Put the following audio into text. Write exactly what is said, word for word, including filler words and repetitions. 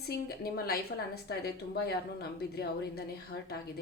ಸಿಂಗ್ ನಿಮ್ಮ ಲೈಫಲ್ಲಿ ಅನ್ನಿಸ್ತಾ ಇದೆ, ತುಂಬ ಯಾರನ್ನೂ ನಂಬಿದ್ರೆ ಅವರಿಂದನೇ ಹರ್ಟ್ ಆಗಿದೆ.